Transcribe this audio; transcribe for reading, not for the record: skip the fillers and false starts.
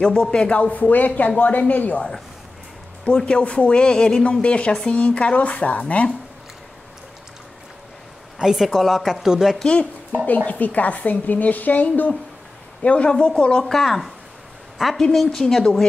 Eu vou pegar o fouet, que agora é melhor. Porque o fouet, ele não deixa assim encaroçar, né? Aí você coloca tudo aqui e tem que ficar sempre mexendo. Eu já vou colocar a pimentinha do